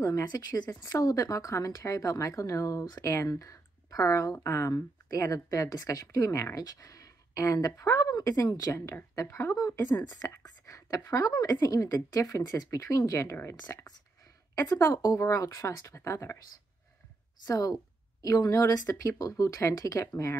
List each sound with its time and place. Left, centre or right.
0.0 s speech: left
0.8 s speech: left
4.7 s speech: left
8.7 s speech: left
9.6 s speech: left
10.4 s a sound: left
11.5 s speech: left
14.5 s speech: left
17.5 s speech: left